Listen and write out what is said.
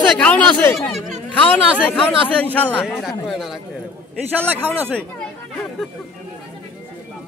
খাওন আছে, খাওন আছে, খাওন আছে ইনশাল্লাহ, ইনশাল্লাহ খাওন আছে।